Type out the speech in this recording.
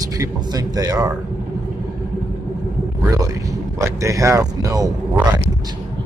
People think they are? Really? Like, they have no right.